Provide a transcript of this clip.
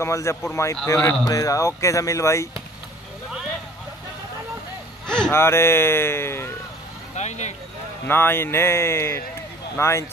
Kamal Jaipur my favourite player. Okay Jameel भाई। अरे 9-8 9।